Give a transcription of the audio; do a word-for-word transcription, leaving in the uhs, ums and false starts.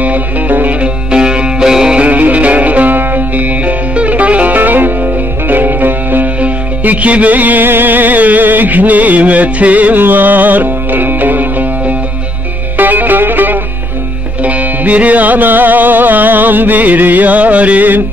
İki büyük nimetim var. Biri anam, biri yarim.